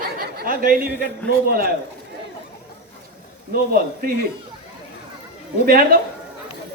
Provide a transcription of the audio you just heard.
હા, ગયેલી વિકેટ, નો બોલ આવ્યો, નો બોલ, ફ્રી હિટ. હું બિહાર દઉં.